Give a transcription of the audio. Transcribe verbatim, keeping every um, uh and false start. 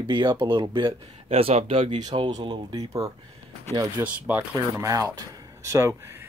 Be up a little bit as I've dug these holes a little deeper, you know, just by clearing them out. So.